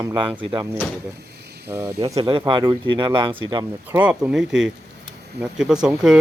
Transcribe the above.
รางสีดำเนี่ยเดี๋ยวเสร็จแล้วจะพาดูอีกทีนะรางสีดำเนี่ยครอบตรงนี้อีกที นะจุดประสงค์คือ